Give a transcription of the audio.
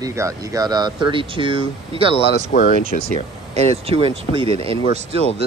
You got 32, you got a lot of square inches here, and it's 2-inch pleated, and we're still